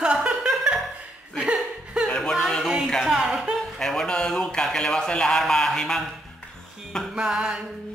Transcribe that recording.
Sí. El bueno de Duncan. El bueno de Duncan que le va a hacer las armas a He-Man. He-Man.